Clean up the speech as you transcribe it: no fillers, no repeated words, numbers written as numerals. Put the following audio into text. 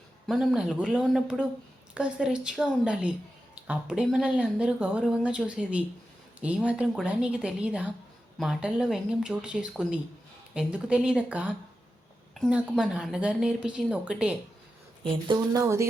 మనం నలుగురిలో ఉన్నప్పుడు కాస్త రిచ్గా ఉండాలి. అప్పుడే మనల్ని అందరూ గౌరవంగా చూసేది. ఏమాత్రం కూడా నీకు తెలియదా? మాటల్లో వ్యంగ్యం చోటు చేసుకుంది. ఎందుకు తెలియదక్కా? నాకు మా నాన్నగారు నేర్పించింది ఒక్కటే, ఎంత ఉన్నా ఒదిగి.